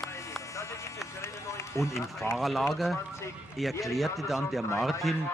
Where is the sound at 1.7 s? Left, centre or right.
Left.